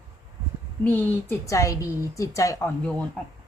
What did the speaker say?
มีจิตใจดี จิตใจอ่อนโยน